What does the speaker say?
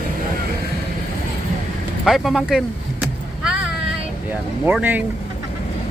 Hi, pamangkin. Hi! Ayan, morning.